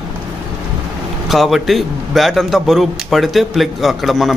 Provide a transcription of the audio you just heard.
కాబట్టి బ్యాట్ అంతా బరువు పడితే ప్లగ్ అక్కడ మన.